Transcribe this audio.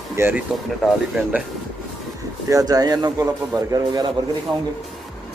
گیری توں، اپنے نال ہی پنڈ ہے۔ تے اج آئے ایہناں کول آپاں برگر وغیرہ، برگر ہی کھاؤ گے۔